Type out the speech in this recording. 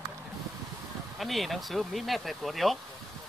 อันนี้หนังสือมีแม้แต่ตั๋วเดียว